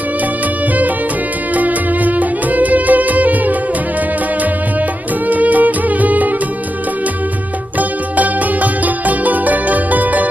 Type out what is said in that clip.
(no speech)